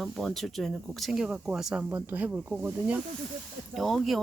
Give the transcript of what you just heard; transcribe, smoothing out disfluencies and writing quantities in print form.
한번 출조에는 꼭 챙겨 갖고 와서 한번 또 해볼 거거든요. 여기.